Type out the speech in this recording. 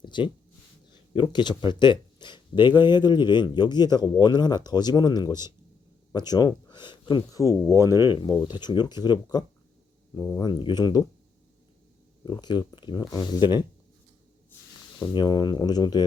그치? 이렇게 접할 때 내가 해야 될 일은 여기에다가 원을 하나 더 집어넣는 거지. 맞죠? 그럼 그 원을 뭐 대충 이렇게 그려볼까? 뭐 한 요 정도? 이렇게 그리면 아, 안 되네. 그러면 어느 정도 해야